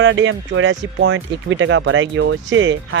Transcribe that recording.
Dam 84.21% ભરાઈ ગયો છે.